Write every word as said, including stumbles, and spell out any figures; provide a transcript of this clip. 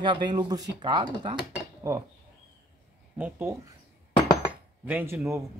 Já vem lubrificado, tá? Ó, montou. Vem de novo.